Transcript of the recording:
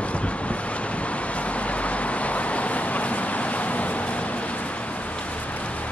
(no speech)